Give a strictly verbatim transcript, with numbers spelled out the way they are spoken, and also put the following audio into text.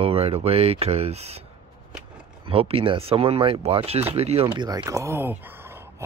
Right away, because I'm hoping that someone might watch this video and be like, oh,